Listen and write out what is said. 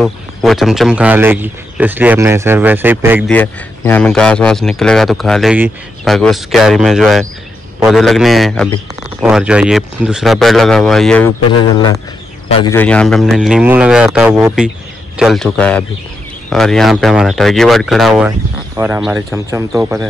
वो चमचम खा लेगी, तो इसलिए हमने इसे वैसे ही फेंक दिया। यहाँ में घास वास निकलेगा तो खा लेगी। बाकी उस क्यारी में जो है पौधे लगने हैं अभी। और जो है ये दूसरा पेड़ लगा हुआ है, ये भी ऊपर से चल रहा है। बाकी जो यहाँ पे हमने नींबू लगाया था वो भी चल चुका है अभी। और यहाँ पे हमारा टर्की बर्ड खड़ा हुआ है और हमारे चमचम तो पता है।